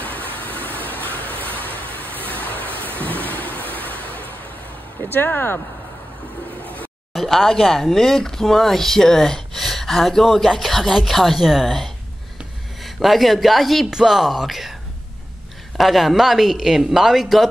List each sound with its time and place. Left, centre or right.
0.0 s a sound: left
2.0 s vehicle: left
3.5 s vehicle: left
5.0 s speech: left
7.2 s speech: centre
15.8 s speech: centre